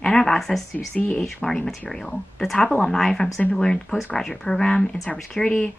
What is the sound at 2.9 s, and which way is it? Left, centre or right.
Speech, centre.